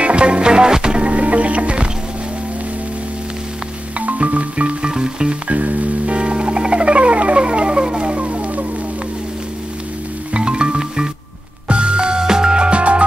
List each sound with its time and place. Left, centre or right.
0.0 s music: right
4.0 s music: right
4.9 s music: right
5.5 s music: right
10.3 s music: right